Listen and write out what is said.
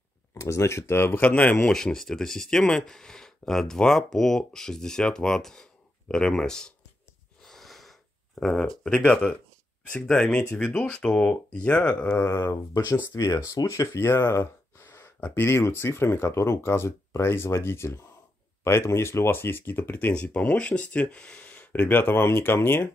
Значит, выходная мощность этой системы 2 по 60 Ватт РМС. Ребята, всегда имейте в виду, что я в большинстве случаев оперирую цифрами, которые указывает производитель. Поэтому, если у вас есть какие-то претензии по мощности, ребята, вам не ко мне.